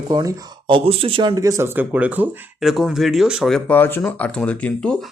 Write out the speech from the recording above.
করনি, অবশ্যই চ্যানেলটিকে সাবস্ক্রাইব করে রেখো এরকম ভিডিও সবাইকে পাওয়ার জন্য। আর তোমাদের কিন্তু